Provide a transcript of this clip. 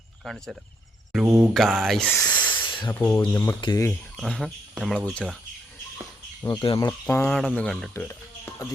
കാണിച്ചു തരാം. Hello guys, അപ്പോൾ നമുക്ക് നമ്മളെ പൂച്ചതാ, നമുക്ക് നമ്മളെ പാടൊന്ന് കണ്ടിട്ട് വരാം. അത്.